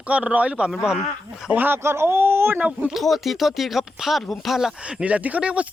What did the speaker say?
ก้อนร้อยหรือเปล่ามันว่าเอาห้าก้อนโอ้ยนะโทษทีโทษทีครับพลาดผมพลาดละนี่แหละที่เขาเรียกว่า